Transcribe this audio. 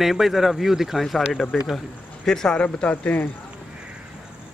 नहीं भाई, ज़रा व्यू दिखाएं सारे डब्बे का, फिर सारा बताते हैं।